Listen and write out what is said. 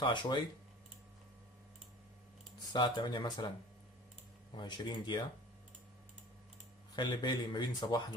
عشوائي الساعة 8 مثلا و20 دقيقة. خلي بالي ما بين صباحا.